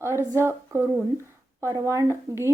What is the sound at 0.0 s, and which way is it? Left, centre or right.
Speech, right.